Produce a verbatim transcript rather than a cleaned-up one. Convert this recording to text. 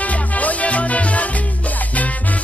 Óyelo, negra linda.